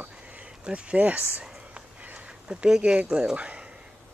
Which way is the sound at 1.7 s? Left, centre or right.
Right.